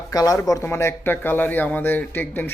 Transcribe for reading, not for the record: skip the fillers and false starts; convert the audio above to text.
Colour, বর্তমানে একটা কালারই আমাদের টেকডেন।